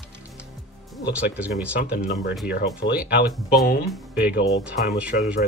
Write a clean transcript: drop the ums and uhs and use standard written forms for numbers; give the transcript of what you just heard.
Looks like there's going to be something numbered here, hopefully. Alec Bohm, big old Timeless Treasures right